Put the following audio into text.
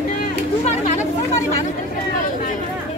두 마리 많아, 세 마리 많아.